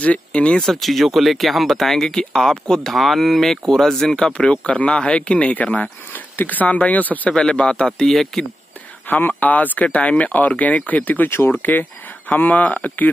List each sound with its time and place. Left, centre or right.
0.0 s speech: left
0.6 s speech: centre
4.4 s speech: left
7.2 s speech: centre
8.1 s speech: centre
9.0 s speech: left
11.2 s speech: left
12.3 s speech: left